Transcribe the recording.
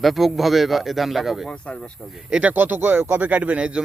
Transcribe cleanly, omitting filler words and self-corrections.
ব্যাপকভাবে এ ধান লাগাবে, চাষবাস করবে। এটা কবে কাটবেন এই?